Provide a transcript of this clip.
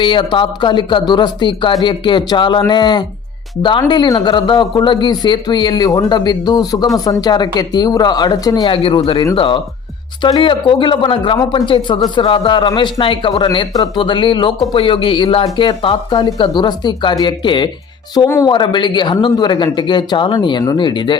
ತಾತ್ಕಾಲಿಕ ದುರಸ್ತಿ ಕಾರ್ಯಕ್ಕೆ ಚಾಲನೆ. ದಾಂಡೇಲಿ ನಗರದ ಕುಳಗಿ ಸೇತುವೆಯಲ್ಲಿ ಹೊಂಡ ಬಿದ್ದು ಸುಗಮ ಸಂಚಾರಕ್ಕೆ ತೀವ್ರ ಅಡಚಣೆಯಾಗಿರುವುದರಿಂದ ಸ್ಥಳೀಯ ಕೋಗಿಲಬನ ಗ್ರಾಮ ಪಂಚಾಯತ್ ಸದಸ್ಯರಾದ ರಮೇಶ್ ನಾಯ್ಕ್ ಅವರ ನೇತೃತ್ವದಲ್ಲಿ ಲೋಕೋಪಯೋಗಿ ಇಲಾಖೆ ತಾತ್ಕಾಲಿಕ ದುರಸ್ತಿ ಕಾರ್ಯಕ್ಕೆ ಸೋಮವಾರ ಬೆಳಿಗ್ಗೆ 11:30 ಗಂಟೆಗೆ ಚಾಲನೆಯನ್ನು ನೀಡಿದೆ.